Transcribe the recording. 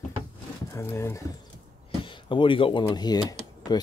And then I've already got one on here, but